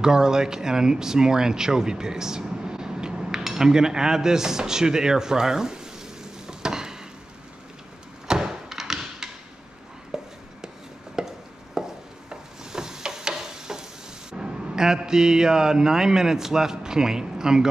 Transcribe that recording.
Garlic, and some more anchovy paste. I'm gonna add this to the air fryer. At the 9 minutes left point, I'm